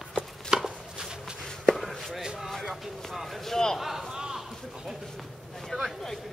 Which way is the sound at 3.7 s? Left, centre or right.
Centre.